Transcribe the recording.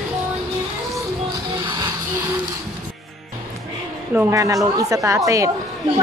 โรงงานนรก is started.